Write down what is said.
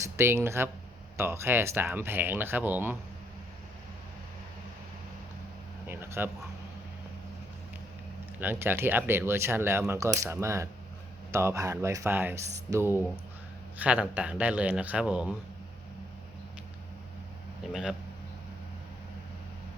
String นะครับ ต่อแค่ 3 แผงนะครับผม นี่นะครับ หลังจากที่อัปเดตเวอร์ชันแล้วมันก็สามารถต่อผ่าน Wi-Fi ดูค่าต่างๆได้เลยนะครับผม เห็นไหมครับ